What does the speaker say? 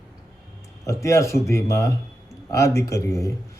અત્યાર સુધીમાં આ દીકરીઓએ.